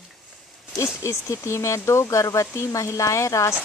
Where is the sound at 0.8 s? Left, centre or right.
Left.